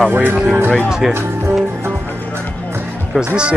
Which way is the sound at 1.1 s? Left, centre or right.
Right.